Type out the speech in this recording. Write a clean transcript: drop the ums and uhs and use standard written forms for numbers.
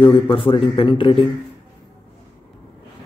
हो गई perforating penetrating.